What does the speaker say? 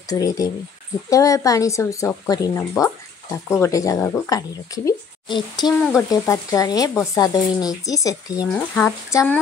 ବତୁରେଇ ଦେବି। ଯେତେବେଳେ ପାଣି ସବୁ ସକ୍ କରି ନେବ, ତାକୁ ଗୋଟେ ଜାଗାକୁ କାଢ଼ି ରଖିବି। ଏଠି ମୁଁ ଗୋଟେ ପାତ୍ରରେ ବସା ଦହି ନେଇଛି। ସେଥିରେ ମୁଁ ହାଫ୍ ଚାମଚ।